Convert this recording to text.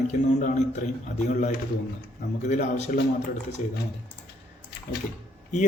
കാണിക്കുന്നതുകൊണ്ടാണ് ഇത്രയും അധികം ഉള്ളതായിട്ട് തോന്നുന്നത്. നമുക്കിതിൽ ആവശ്യമുള്ള മാത്രം എടുത്ത് ചെയ്താൽ മതി. ഓക്കെ, ഈ